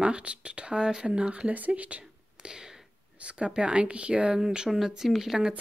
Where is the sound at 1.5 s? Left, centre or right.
Right.